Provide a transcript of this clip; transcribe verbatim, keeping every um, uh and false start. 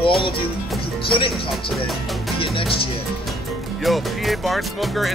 All of you who couldn't come today, we'll be here next year. Yo, P A Barnsmoker.